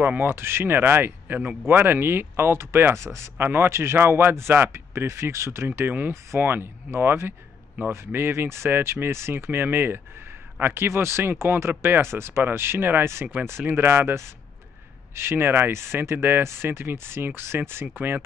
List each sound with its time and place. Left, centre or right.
0.2 s speech: right
5.8 s speech: right